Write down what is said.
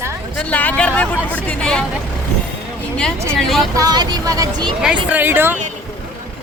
ನಾನು ಲಾಕರ್ನೇ ಬಿಟ್ಬಿಡ್ತೀನಿ. ಹಿಂಗೆ ಚಳಿ. ಇವಾಗ. Guys, raid.